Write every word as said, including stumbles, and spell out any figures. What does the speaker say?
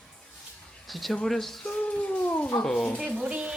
지쳐버렸어. 어, 이제 물이.